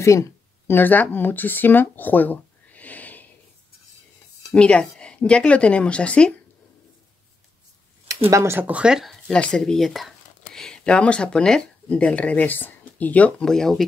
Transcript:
En fin, nos da muchísimo juego. Mirad, ya que lo tenemos así, vamos a coger la servilleta. La vamos a poner del revés y yo voy a ubicar.